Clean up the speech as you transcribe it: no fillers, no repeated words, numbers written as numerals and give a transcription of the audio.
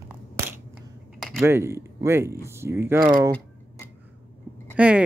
Ready, ready, here we go. Hey!